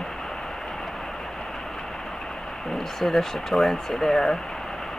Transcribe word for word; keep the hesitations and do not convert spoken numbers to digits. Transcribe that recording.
You see the chatoyancy there.